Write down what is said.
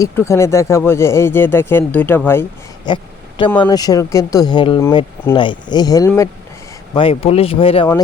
একটুখানি দেখাবো যে এই যে দেখেন দুইটা ভাই, একটা মানুষের কিন্তু হেলমেট নাই। এই হেলমেট ভাই পুলিশ ভাইরা অনেক।